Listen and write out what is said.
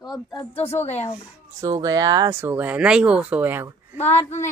तो अब तो सो गया होगा। सो गया, सो गया नहीं हो, सो गया। बाहर तो नहीं।